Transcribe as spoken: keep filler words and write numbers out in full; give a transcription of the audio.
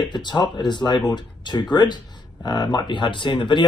At the top it is labeled to grid. Uh, might be hard to see in the video.